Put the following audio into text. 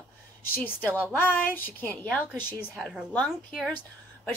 She's still alive. She can't yell because she's had her lung pierced, but